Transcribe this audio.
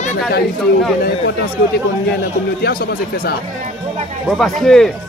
Nan kalite oubyen nan enpòtans ke yo te konn gen nan kominote a, sa w panse k fè sa? Bon, paske.